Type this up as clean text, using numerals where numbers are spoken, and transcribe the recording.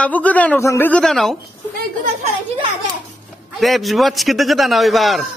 आबो गोदानाव थांदो, गोदानाव। दे बिब'आ थिखोदो गोदानाव एबार।